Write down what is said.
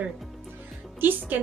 This can